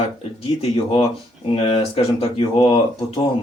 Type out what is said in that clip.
Діти його, скажімо так, його потомки.